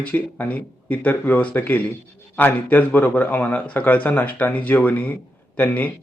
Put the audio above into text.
आणि इतर व्यवस्था केली आणि त्याचबरोबर आम्हाला सकाळचा नाश्ता आणि जेवणही त्यांनी.